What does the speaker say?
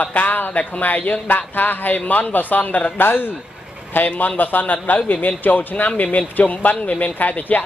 កាលដែលខ្មែរយើងដាក់ថាហេមន្តវសន្តរដូវ។ ហេមន្តវសន្តរដូវវាមានចូលឆ្នាំ វាមានភ្ជុំបិណ្ឌ វាមានខែត្រជាក់។